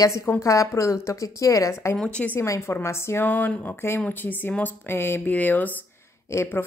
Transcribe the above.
Y así con cada producto que quieras. Hay muchísima información, ¿ok? Muchísimos videos